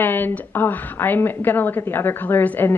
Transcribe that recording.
And I'm gonna look at the other colors and